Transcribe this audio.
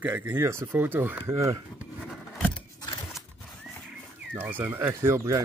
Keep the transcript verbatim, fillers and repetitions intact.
Kijk, hier is de foto. Uh, nou, we zijn er echt heel blij.